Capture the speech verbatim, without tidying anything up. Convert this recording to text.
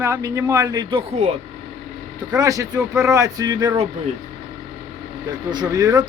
мінімальний доход, то краще цю операцію не робити. Я кажу, що і.